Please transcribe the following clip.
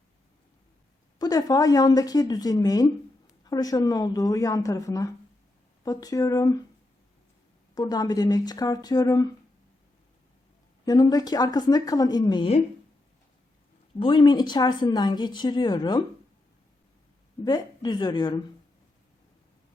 Bu defa yandaki düz ilmeğin haroşanın olduğu yan tarafına batıyorum. Buradan bir ilmek çıkartıyorum. Yanındaki arkasındaki kalan ilmeği bu ilmeğin içerisinden geçiriyorum ve düz örüyorum.